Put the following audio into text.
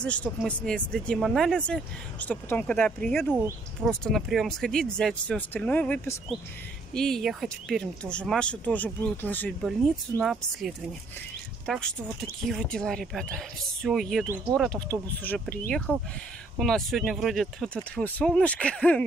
Чтобы мы с ней сдадим анализы, чтобы потом, когда я приеду, просто на прием сходить, взять все остальное, выписку и ехать в Пермь тоже. Машу тоже будут ложить в больницу на обследование. Так что вот такие вот дела, ребята. Все, еду в город, автобус уже приехал. У нас сегодня вроде тьфу-тьфу-тьфу солнышко.